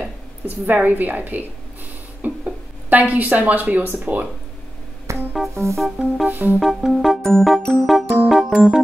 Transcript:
It's very VIP. Thank you so much for your support.